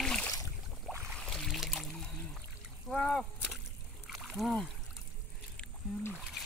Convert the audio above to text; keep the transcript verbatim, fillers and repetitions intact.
Wow.